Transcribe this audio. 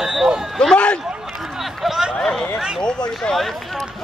Dommeren! Det er helt lov da, gutta.